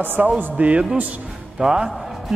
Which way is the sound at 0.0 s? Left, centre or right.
Right.